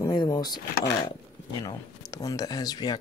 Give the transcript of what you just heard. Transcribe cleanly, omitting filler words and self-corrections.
Only the most, you know, the one that has react.